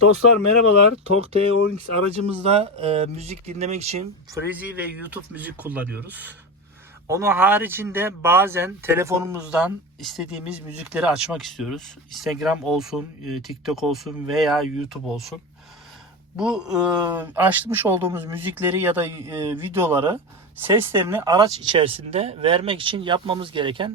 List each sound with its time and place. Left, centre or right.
0.0 s speech: left
1.0 s speech: centre
4.4 s speech: centre
16.4 s speech: centre